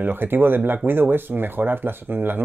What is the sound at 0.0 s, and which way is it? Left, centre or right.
Speech, right.